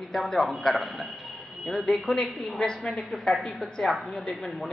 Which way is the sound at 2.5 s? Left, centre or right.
Centre.